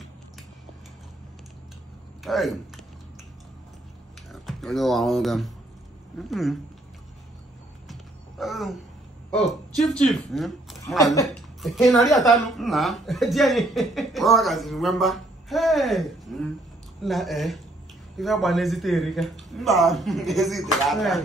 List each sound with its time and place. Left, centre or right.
2.2 s speech: centre
4.3 s speech: centre
7.9 s a sound: centre
9.3 s a woman's voice: centre